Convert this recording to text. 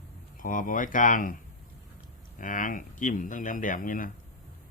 ขอบเอาไว้กลาง ง้างจิ้มต้องแหลมๆอย่างนี้นะ